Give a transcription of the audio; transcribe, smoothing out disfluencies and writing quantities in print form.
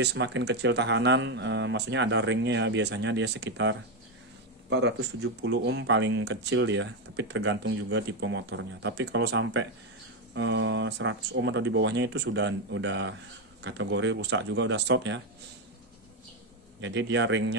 Semakin kecil tahanan, maksudnya ada ringnya ya, biasanya dia sekitar 470 ohm paling kecil ya, tapi tergantung juga tipe motornya. Tapi kalau sampai 100 ohm atau di bawahnya itu udah kategori rusak juga, udah short ya. Jadi dia ringnya.